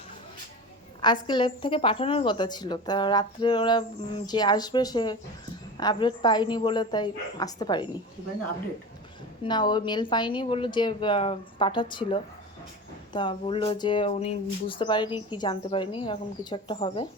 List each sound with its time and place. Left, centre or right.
1.0 s a woman's voice: centre
9.4 s a woman's voice: centre